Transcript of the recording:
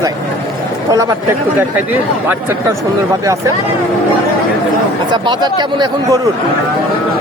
তলাবারটা একটু দেখাই দিই, বাচ্চাটা সুন্দরভাবে আছে। আচ্ছা, বাজার কেমন এখন গরুর?